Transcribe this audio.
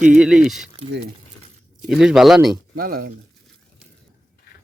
কি ইলিশ? জি। ইলিশ ভালো নেই? ভালো ভালো।